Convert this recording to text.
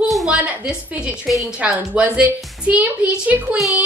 Who won this fidget trading challenge? Was it Team Peachy Queen?